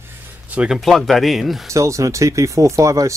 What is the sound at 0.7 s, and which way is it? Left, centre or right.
Speech, centre.